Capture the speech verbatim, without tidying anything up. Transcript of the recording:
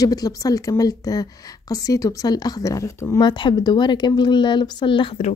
جبت البصل كملت قصيته بصل أخضر، عرفتوا ما تحب الدواره كان بالبصل الأخضر.